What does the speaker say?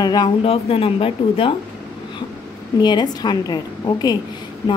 Round off the number to the nearest 100. Okay.